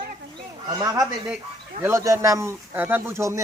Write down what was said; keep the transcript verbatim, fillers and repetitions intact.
เอามาครับเด็กๆ เดี๋ยวเราจะนำเอ่อท่านผู้ชมเนี่ย